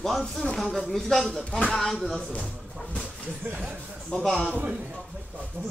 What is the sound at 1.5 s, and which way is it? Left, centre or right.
Speech, centre.